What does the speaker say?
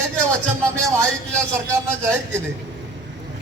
जे वचननामे महायुतीच्या सरकारनं जाहीर केले.